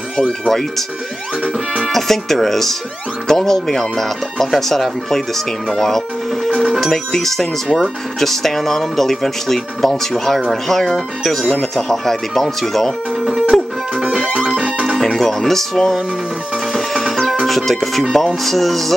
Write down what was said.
hold right. I think there is. Don't hold me on that. Like I said, I haven't played this game in a while. To make these things work, just stand on them. They'll eventually bounce you higher and higher. There's a limit to how high they bounce you, though. And go on this one. Should take a few bounces.